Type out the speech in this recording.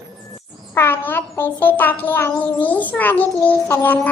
पाण्यात पैसे टाकले आणि विश मागितली. सगळ्यांना.